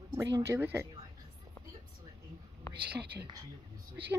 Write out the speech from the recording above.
What are you going to do with it? What are you going to do? What are you going